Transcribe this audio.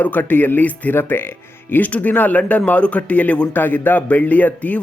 ಮಾರುಕಟ್ಟೆಯಲ್ಲಿ ಸ್ಥಿರತೆ. ಇಷ್ಟು ದಿನ ಲಂಡನ್ ಮಾರುಕಟ್ಟೆಯಲ್ಲಿ ಉಂಟಾಗಿದ್ದ ಬೆಳ್ಳಿಯ ತೀವ್ರ